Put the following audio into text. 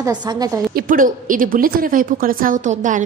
సంఘటన ఇప్పుడు ఇది బుల్లితెర వైపు కొనసాగుతోందా అని.